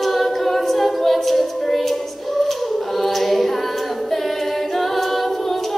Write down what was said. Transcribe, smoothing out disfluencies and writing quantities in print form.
Consequence it brings. I have been a fool.